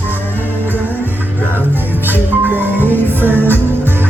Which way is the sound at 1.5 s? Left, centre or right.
Right.